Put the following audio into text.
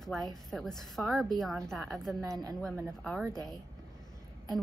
Life that was far beyond that of the men and women of our day, and